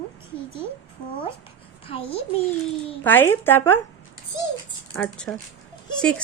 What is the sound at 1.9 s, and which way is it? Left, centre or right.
Speech, left.